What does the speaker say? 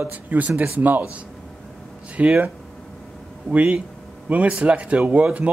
Using this mouse. Here, when we select the world